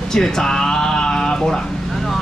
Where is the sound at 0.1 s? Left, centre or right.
Centre.